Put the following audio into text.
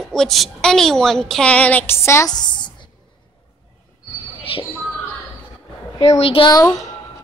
Which anyone can access. Here we go.